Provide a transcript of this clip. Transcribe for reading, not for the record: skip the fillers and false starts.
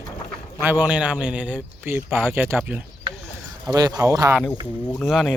ไม้พวกนี้นะครับนี่ที่พี่ป๋าแกจับอยู่นี่ เอาไปเผาถ่านนี่โอ้โหเนื้อนี่